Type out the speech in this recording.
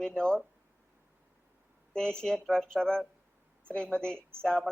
വിനോദ്, ദേശീയ ട്രഷറർ ശ്രീമതി ശ്യാമള.